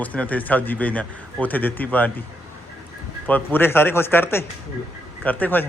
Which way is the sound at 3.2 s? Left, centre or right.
Centre.